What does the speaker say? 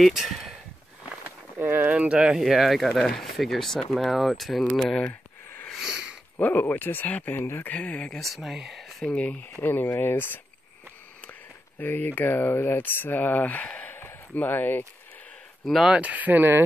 And yeah, I gotta figure something out and whoa, what just happened? Okay, I guess my thingy. Anyways, there you go. That's my not finished.